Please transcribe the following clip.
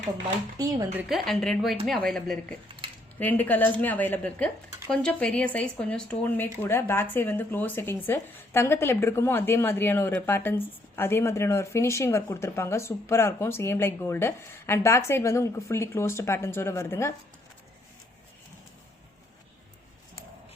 இப்போ மல்டி வந்திருக்கு and red ஒயிட்டுமே available இருக்குது. ரெண்டு கலர்ஸுமே அவைலபிள் இருக்குது. கொஞ்சம் பெரிய சைஸ், கொஞ்சம் ஸ்டோனுமே கூட. பேக் சைடு வந்து க்ளோஸ் செட்டிங்ஸு. தங்கத்தில் எப்படி இருக்குமோ அதே மாதிரியான ஒரு பேட்டர்ன்ஸ், அதே மாதிரியான ஒரு ஃபினிஷிங் ஒர்க் கொடுத்துருப்பாங்க. சூப்பராக இருக்கும். Same like gold. And back side வந்து உங்களுக்கு ஃபுல்லி க்ளோஸ்டு பேட்டர்ன்ஸோட வருதுங்க.